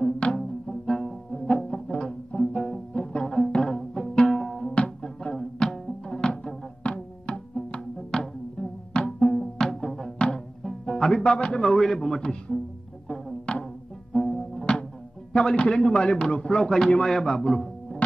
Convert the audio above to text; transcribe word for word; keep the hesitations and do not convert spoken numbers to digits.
A bɛ Baba Dɛnba wele Bonbonti. Tabali kelen dun b'ale bolo, fulaw ka ɲɛmaaya b'a bolo.